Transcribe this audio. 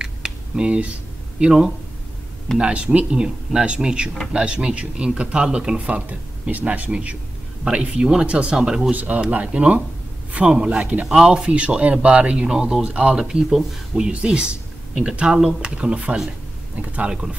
Means, nice meeting you, nice meet you, nice meet you. In Catallo Konofalte means nice to meet you. But if you want to tell somebody who's like, formal, like in the office or anybody, those older people, we use this. In Catallo e Konofalle. In Catallo e.